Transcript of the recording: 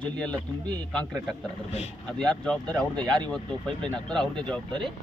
ಜಲ್ಲಿ ಎಲ್ಲ ತುಂಬಿ ಕಾಂಕ್ರೀಟ್ ಹಾಕ್ತಾರೆ ಅದ್ರ ಮೇಲೆ. ಅದು ಯಾರು ಜವಾಬ್ದಾರಿ ಅವ್ರದ್ದೇ. ಯಾರು ಇವತ್ತು ಪೈಪ್ಲೈನ್ ಹಾಕ್ತಾರೆ ಅವ್ರದ್ದೇ ಜವಾಬ್ದಾರಿ.